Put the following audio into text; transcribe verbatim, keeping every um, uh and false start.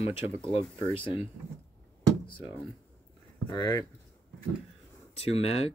Much of a glove person. So, alright. Two mag.